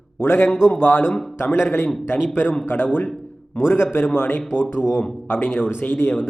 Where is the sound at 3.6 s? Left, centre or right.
Left.